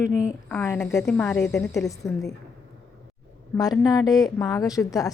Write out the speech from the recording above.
ఆయన గతి మారేదని తెలుస్తుంది. మరునాడే మాఘశుద్ధ.